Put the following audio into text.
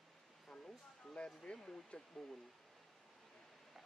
អានោះ lens វា1.4។